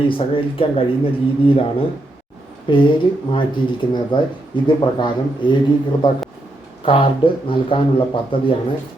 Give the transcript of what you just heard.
സഹകരിക്കാൻ കഴിയുന്ന രീതിയിലാണ് പേര് മാറ്റിയിരിക്കുന്നത്. ഇത് പ്രകാരം ഏകീകൃത കാർഡ് നൽകാനുള്ള പദ്ധതിയാണ്.